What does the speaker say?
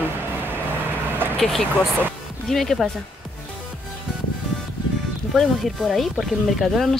Quejicoso. Dime qué pasa. No podemos ir por ahí porque el Mercadona no